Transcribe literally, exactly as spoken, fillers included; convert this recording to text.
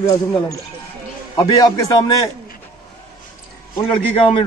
नालंदा। अभी आपके सामने उन लड़की का हम।